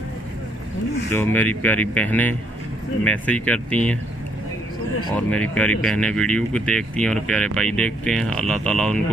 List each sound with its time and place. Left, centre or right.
1.1 s speech: centre
5.1 s speech: centre